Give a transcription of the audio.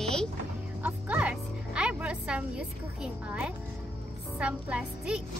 Of course, I brought some used cooking oil, some plastic,